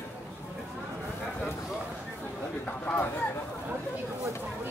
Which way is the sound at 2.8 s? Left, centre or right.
Left.